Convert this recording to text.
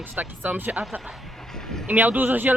Taki sąsiad. I miał dużo zielonego.